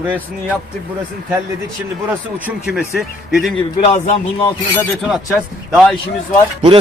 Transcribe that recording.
Burasını yaptık, burasını telledik. Şimdi burası uçum kümesi. Dediğim gibi birazdan bunun altına da beton atacağız. Daha işimiz var. Burası